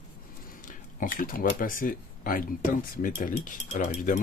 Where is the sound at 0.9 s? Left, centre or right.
Left.